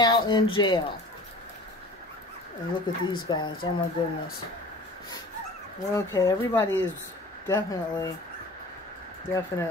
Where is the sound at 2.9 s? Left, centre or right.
Centre.